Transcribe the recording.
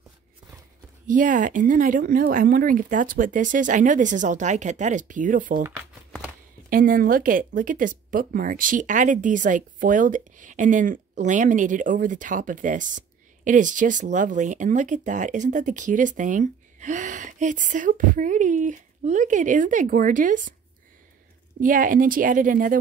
Yeah, and then I don't know. I'm wondering if that's what this is. I know this is all die cut. That is beautiful. And then look at this bookmark. She added these like foiled and then laminated over the top of this. It is just lovely. And look at that. Isn't that the cutest thing? It's so pretty. Look at, isn't that gorgeous? Yeah, and then she added another